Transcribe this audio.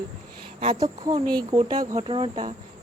এতক্ষণ এই গোটা ঘটনাটা।